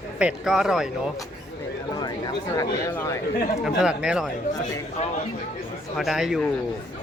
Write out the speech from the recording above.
เป็ดก็อร่อยเนาะ เป็ดอร่อยน้ำสลัดไม่อร่อย น้ำสลัดไม่อร่อย สเต็กก็ พอได้อยู่